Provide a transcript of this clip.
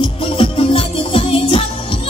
คุณทำลายจิตใจฉัน